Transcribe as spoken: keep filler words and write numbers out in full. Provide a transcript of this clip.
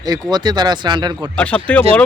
এই কুয়াতে তারা স্নান টান করতো। আর সব থেকে বড়।